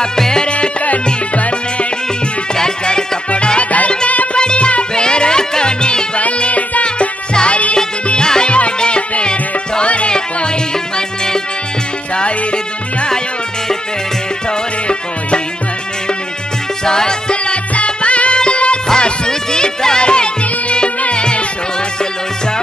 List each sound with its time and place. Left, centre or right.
0.2 s music: centre
0.5 s music: left
2.5 s music: centre
3.3 s music: left
4.4 s music: left
6.2 s music: left; by 11.4 s centre
16.8 s music: centre